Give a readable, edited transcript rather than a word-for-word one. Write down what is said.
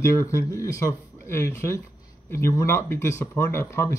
Dairy Queen, get yourself a cake, and you will not be disappointed. I promise.